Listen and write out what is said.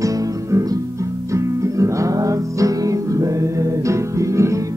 I've seen many people.